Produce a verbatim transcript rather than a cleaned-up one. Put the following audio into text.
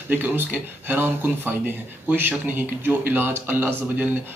लेकिन उसके हैरान कुन फ़ायदे हैं। कोई शक नहीं कि जो इलाज अल्लाह अज़्ज़ा वजल ने।